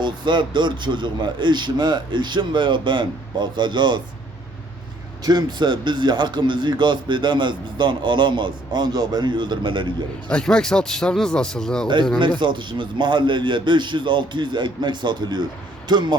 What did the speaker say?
Olsa dört çocuğuma, eşime, eşim veya ben bakacağız. Kimse bizi hakkımızı gasp edemez, bizden alamaz. Ancak beni öldürmeleri gerek. Ekmek satışlarınız nasıldı o Ekmek dönemde? satışımız mahalleliye 500-600 ekmek satılıyor. Tüm